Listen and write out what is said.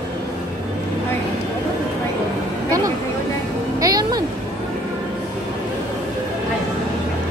Tama. Ayon man.